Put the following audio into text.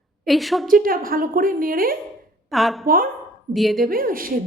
এই সবজিটা ভালো করে নেড়ে তারপর দিয়ে দেবে ওই সেদ্ধ।